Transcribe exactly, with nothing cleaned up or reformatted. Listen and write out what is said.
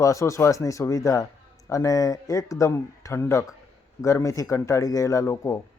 શ્વાસોશ્વાસની સુવિધા અને એકદમ ઠંડક. ગરમીથી કંટાળી ગયેલા લોકો.